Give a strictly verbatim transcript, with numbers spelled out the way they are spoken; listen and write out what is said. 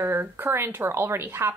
Current or already happened.